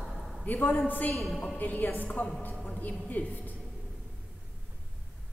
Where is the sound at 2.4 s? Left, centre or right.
Left.